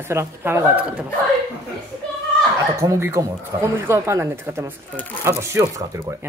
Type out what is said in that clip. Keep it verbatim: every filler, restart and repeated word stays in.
そら卵は使ってます。あと小麦粉も使ってる。小麦粉はパンなんで使ってます。あと塩使ってるこれ。